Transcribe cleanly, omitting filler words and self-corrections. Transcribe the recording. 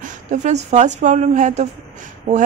तो friends, first problem है तो वो है।